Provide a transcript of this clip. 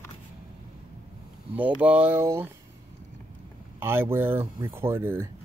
Mobile eyewear recorder.